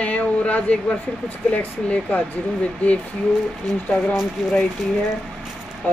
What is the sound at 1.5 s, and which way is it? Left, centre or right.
Speech, left.